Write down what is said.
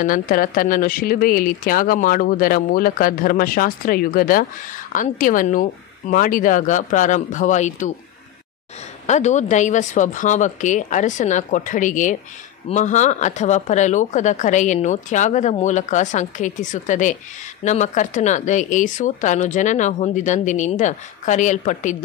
ನಂತರ ತನ್ನನ್ನು ಶಿಲುಬೆಯಲ್ಲಿ ತ್ಯಾಗ ಮಾಡುವುದರ ಮೂಲಕ ಧರ್ಮಶಾಸ್ತ್ರ ಯುಗದ ಅಂತ್ಯವನ್ನು ಮಾಡಿದಾಗ ಪ್ರಾರಂಭವಾಯಿತು. ಅದು ದೈವ ಸ್ವಭಾವಕ್ಕೆ, ಅರಸನ ಕೊಠಡಿಗೆ, ಮಹಾ ಅಥವಾ ಪರಲೋಕದ ಕರೆಯನ್ನು ತ್ಯಾಗದ ಮೂಲಕ ಸಂಕೇತಿಸುತ್ತದೆ. ನಮ್ಮ ಕರ್ತನಾದ ಯೇಸು ತಾನು ಜನನ ಹೊಂದಿದಂದಿನಿಂದ ಕರೆಯಲ್ಪಟ್ಟಿದ್ದ.